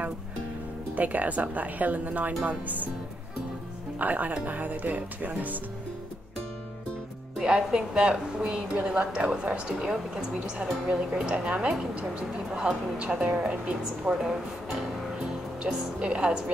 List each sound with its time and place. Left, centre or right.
0.9 s speech: right
4.0 s speech: right
7.3 s a woman's voice: centre
15.6 s speech: centre